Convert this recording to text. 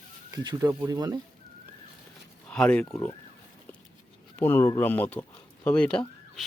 কিছুটা পরিমাণে হাড়ের গুঁড়ো 15 গ্রাম মতো। তবে এটা